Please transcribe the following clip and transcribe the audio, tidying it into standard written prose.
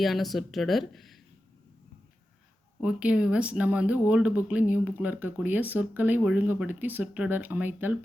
சொற்றொடர். Okay viewers, நம்ம வந்து ஓல்டு புக்கில் நியூ புக்கில் இருக்கக்கூடிய சொற்களை ஒழுங்குபடுத்தி சொற்றொடர் அமைத்தல்.